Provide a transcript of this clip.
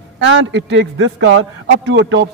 And it takes this car up to a top